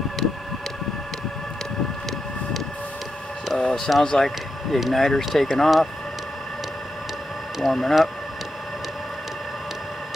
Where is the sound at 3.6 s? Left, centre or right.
Centre.